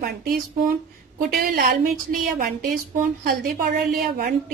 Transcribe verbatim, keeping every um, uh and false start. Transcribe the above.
One teaspoon, कुटी हुई लाल मिर्च लिया वन टीस्पून, हल्दी पाउडर लिया वन।